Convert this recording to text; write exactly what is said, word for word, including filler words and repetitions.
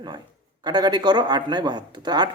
নয়। কাটাকাটি করো, আট নয় বাহাত্তর। তো আট।